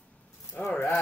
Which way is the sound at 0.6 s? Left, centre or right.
Left.